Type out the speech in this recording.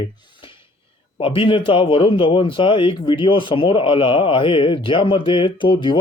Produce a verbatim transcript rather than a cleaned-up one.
अभिनेता वरुण धवनचा एक व्हिडिओ समोर आला आहे, ज्यामध्ये तो दिवस.